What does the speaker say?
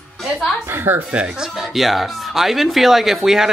It's awesome. Perfect. Perfect. Yeah. I even feel like if we had